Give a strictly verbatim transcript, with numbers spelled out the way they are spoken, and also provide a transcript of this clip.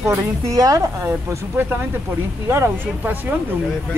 Por instigar, eh, pues supuestamente por instigar a usurpación de un...